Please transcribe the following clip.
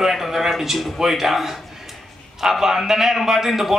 வாங்கிட்டு வந்துடுறேன் அப்படின்னு சொல்லிட்டு போயிட்டான். அப்போ அந்த நேரம் பார்த்து இந்த பொண்ணு.